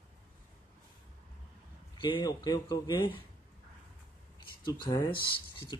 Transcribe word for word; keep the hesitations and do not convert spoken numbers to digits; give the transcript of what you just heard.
Oke, oke, oke, oke. Gitu guys, gitu.